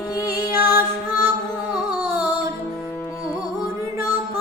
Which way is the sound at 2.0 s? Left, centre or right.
Right.